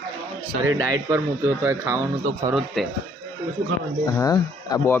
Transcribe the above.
શરીર ડાયટ પર મૂક્યું તો એ ખાવાનું તો ખરું જ તે. ઓછું ખાવાનું. હા, આ.